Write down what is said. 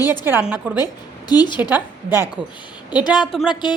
আজকে রান্না করবে কি সেটা দেখো। এটা তোমরা কে